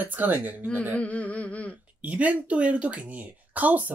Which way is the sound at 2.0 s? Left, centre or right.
Right.